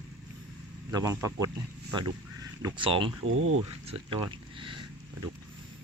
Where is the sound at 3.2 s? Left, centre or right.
Right.